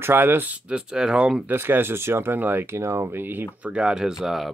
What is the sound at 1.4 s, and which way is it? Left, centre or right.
Speech, right.